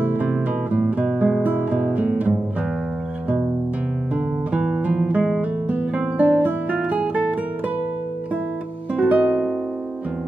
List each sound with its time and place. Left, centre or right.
0.0 s music: right
4.5 s guitar: right
8.9 s music: right